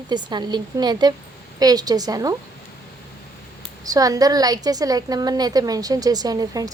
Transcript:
తీస్తున్నాను, లింక్ని అయితే పేస్ట్ చేశాను. సో అందరూ లైక్ చేసి లైక్ నెంబర్ని అయితే మెన్షన్ చేసేయండి ఫ్రెండ్స్.